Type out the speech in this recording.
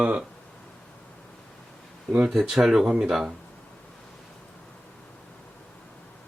대체하려고 합니다.